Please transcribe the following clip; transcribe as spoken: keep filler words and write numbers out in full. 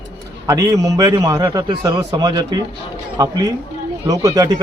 आणि मुंबई आणि महाराष्ट्रातील सर्व समाजातली आपली लोक त्या ठिकाणी.